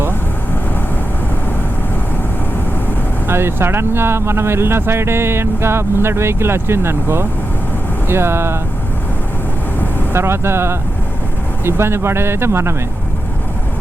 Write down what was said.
అది సడన్గా మనం వెళ్ళిన సైడే వెనక ముందటి వెహికల్ వచ్చింది అనుకో, ఇక తర్వాత ఇబ్బంది పడేదైతే మనమే.